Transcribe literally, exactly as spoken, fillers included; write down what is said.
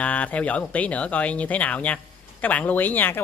À, theo dõi một tí nữa coi như thế nào nha. Các bạn lưu ý nha các.